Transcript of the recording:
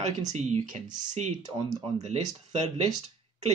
Now you can see it on the list, third list. Click.